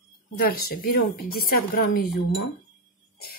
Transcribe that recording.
Дальше берем 50 грамм изюма.